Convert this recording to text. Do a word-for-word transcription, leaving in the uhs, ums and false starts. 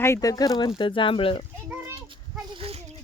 आहे तर करवंत जांभळं.